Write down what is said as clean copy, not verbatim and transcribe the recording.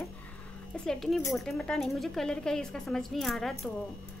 स्लेटिन ही बोलते हैं, पता नहीं मुझे कलर का ही इसका समझ नहीं आ रहा। तो।